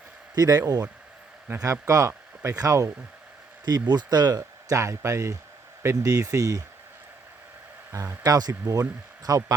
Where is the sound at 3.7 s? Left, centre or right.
Right.